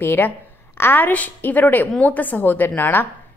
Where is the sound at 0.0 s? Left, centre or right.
Left.